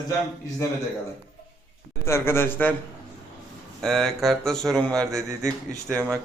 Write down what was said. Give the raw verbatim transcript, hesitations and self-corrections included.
İzlemede kalın. Evet arkadaşlar, e, kartta sorun var dediydik. İşte.